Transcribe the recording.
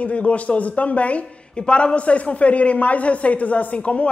E gostoso também. E para vocês conferirem mais receitas assim como